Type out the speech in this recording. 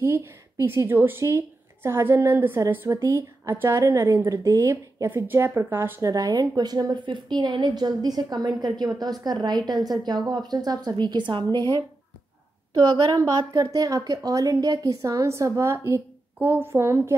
थी? पीसी जोशी, सहजानंद सरस्वती, आचार्य नरेंद्र देव या फिर जयप्रकाश नारायण। क्वेश्चन नंबर 59 है, जल्दी से कमेंट करके बताओ इसका राइट आंसर क्या होगा। ऑप्शंस आप सभी के सामने हैं। तो अगर हम बात करते हैं आपके ऑल इंडिया किसान सभा ये को फॉर्म किया।